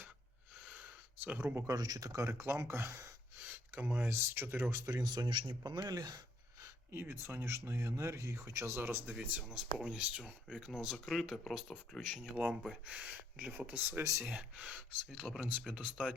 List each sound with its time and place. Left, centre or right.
0.7 s a sound: right
1.6 s speech: right
4.9 s speech: right
6.9 s speech: right
8.8 s speech: right
9.1 s speech: centre
10.7 s speech: centre
12.9 s speech: centre